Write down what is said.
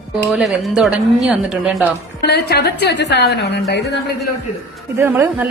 പോലെ വെന്തുടഞ്ഞു വന്നിട്ടുണ്ട് കേട്ടോ. നമ്മള് ചതച്ച് വെച്ച സാധനമാണ് കേട്ടോ. ഇത് നമ്മൾ ഇതിലോട്ട് ഇടും. ഇത് നമ്മൾ നല്ല